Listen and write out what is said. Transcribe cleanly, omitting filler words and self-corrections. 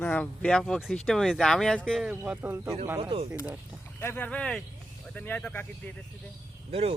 না, ব্যাপক সিস্টেম হয়েছে। আমি আজকে বোতল তো বানাচ্ছি 10টা। এই ফের ভাই, ওইটা নিয়ে আয় তো, কাকি দিয়ে দিচ্ছি দে। ধরো।